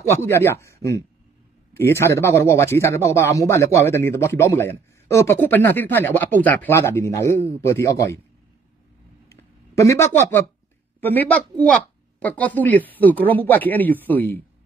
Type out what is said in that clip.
ကွၢ်ဟုၣ်ပၠးဒံးဧါ အ့ဆါဒီးတဘၣ်ဂီၢ်တဝီဝါ ဆံးဆါဒီးတဘၣ်ဂီၢ်ဘၣ် အမိၢ်ဘၣ်လဲၤကွၢ်ဝဲတနံၤတဘျီခံဘျီမုၢ်လၢ်ယၤန့ၣ် ပခိၣ်ပနၢ်သ့ၣ်တဖၣ်န့ၣ် အဝဲအပိာ်စၢ်ဖျါသးဒ်န့ၣ်နၤဧၢ ပထံအီၣ်ကီၢ်အံၤ ပမ့ၢ်ဘၣ်ကွၢ် ပမ့ၢ်ဘၣ်ကွၢ် ပကီၢ်သူလ့ၤသုးကရၢမိၢ်ပှၢ် KNU သုးအံၤ